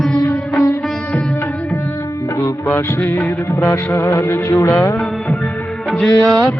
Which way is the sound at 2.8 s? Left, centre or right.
Left.